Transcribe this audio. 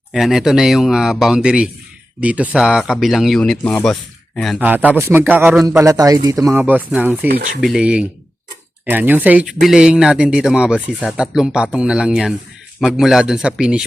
Ayan, ito na yung boundary dito sa kabilang unit, mga boss. Ayan. Tapos magkakaroon pala tayo dito, mga boss, ng CHB laying. Ayan, yung CHB laying natin dito, mga boss, isa tatlong patong na lang yan magmula dun sa finish.